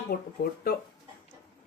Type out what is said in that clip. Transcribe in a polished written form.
Bothok.